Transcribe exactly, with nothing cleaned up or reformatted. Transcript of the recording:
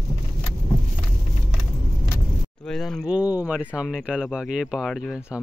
तो भाईजान वो हमारे सामने कल अब आ गए, ये पहाड़ जो है सामने।